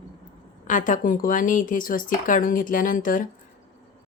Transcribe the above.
आता कुंकवाने इथे स्वस्तिक काढून घेतल्यानंतर.